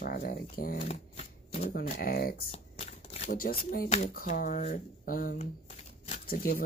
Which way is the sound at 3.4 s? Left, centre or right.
Left.